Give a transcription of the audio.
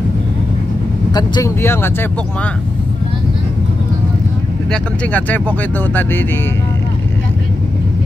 Kencing dia nggak cebok, Mak. Dia kencing nggak cebok itu tadi di.